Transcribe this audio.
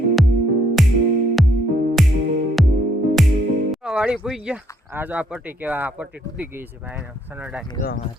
વાડી પૂઈ ગયા. આ જો આ પટ્ટી કેવા, આ પટ્ટી તૂટી ગઈ છે ભાઈ સનડાની. જો.